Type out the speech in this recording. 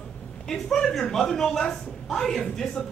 In front of your mother, no less? I am disappointed.